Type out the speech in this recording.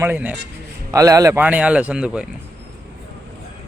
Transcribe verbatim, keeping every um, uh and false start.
મળીને. હાલે હાલે, પાણી હાલે સંધુભાઈનું.